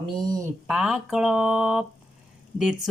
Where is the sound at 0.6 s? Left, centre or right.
Centre.